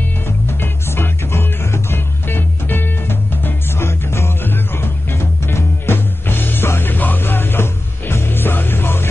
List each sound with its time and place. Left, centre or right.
0.5 s music: left